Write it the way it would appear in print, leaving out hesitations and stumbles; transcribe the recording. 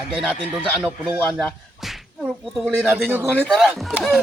Lagay natin doon sa ano, punuan niya. Putulin natin yung kulit. Tara!